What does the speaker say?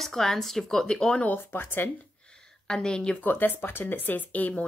First glance, you've got the on-off button, and then you've got this button that says Aimon